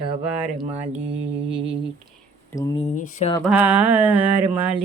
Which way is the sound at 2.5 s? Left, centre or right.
Centre.